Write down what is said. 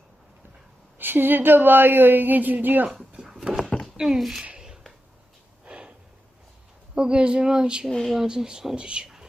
Sizi de banyoya getireceğim. O gözümü açıyor zaten sadece.